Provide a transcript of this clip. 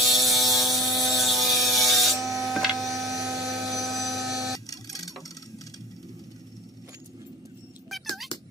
(no speech)